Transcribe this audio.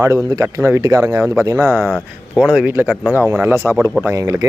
மாடு வந்து கட்டின வீட்டுக்காரங்க வந்து பார்த்திங்கன்னா போனது வீட்டில் கட்டினவங்க, அவங்க நல்லா சாப்பாடு போட்டாங்க எங்களுக்கு.